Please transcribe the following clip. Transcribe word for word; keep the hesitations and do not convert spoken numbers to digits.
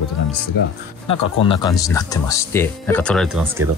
ことなんですが、なんかこんな感じになってまして、なんか撮られてますけど。